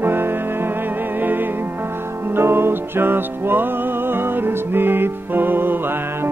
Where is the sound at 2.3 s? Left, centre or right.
Right.